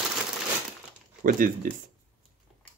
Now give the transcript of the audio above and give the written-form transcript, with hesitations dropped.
What is this?